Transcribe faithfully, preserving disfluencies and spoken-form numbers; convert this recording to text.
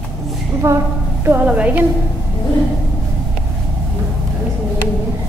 Vart tog alla vägen?